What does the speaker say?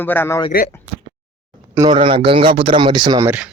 ಬರ್ರಿ ಅನ್ನ ಒಳಗ್ರಿ. ನೋಡ್ರಣ್ಣ, ಗಂಗಾಪುತ್ರ ಮರಿಸುನ ಮರಿ.